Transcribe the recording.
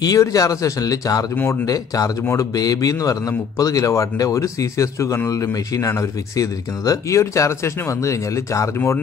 ഈ ഒരു ചാർജ് സ്റ്റേഷനിൽ ചാർജ് മോഡിന്റെ charge mode baby എന്ന് പറയുന്ന 30 കിലോ വാട്ടിന്റെ ഒരു CCS2 ഗണ്ണുള്ള മെഷീനാണ് അവർ ഫിക്സ് ചെയ്തിരിക്കുന്നത്. ഈ ഒരു ചാർജ് സ്റ്റേഷനിൽ വന്നു കഴിഞ്ഞാൽ ചാർജ് മോഡിന്റെ